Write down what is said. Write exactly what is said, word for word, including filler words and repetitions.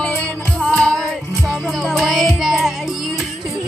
Apart from the way that it used to.